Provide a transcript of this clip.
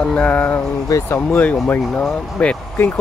Con V60 của mình nó bệt kinh khủng.